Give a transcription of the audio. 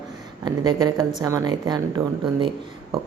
అన్ని దగ్గర కలిసామని అయితే అంటూ ఉంటుంది.